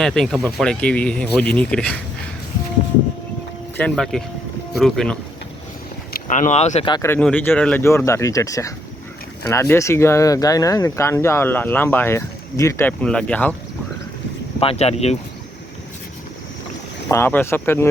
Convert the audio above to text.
ત્યાં ખબર પડે કેવી હોજી નીકળે છે ને. બાકી રૂપીનું આનું આવશે કાંકરેજનું રિઝલ્ટ, એટલે જોરદાર રિઝલ્ટ છે. અને આ દેશી ગાયના ને કાન જો લાંબા છે, ગીર ટાઈપનું લાગે હાવ, 5-4 જેવું. પણ આપણે સફેદનું.